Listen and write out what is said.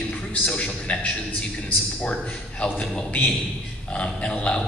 Improve social connections, you can support health and well-being and allow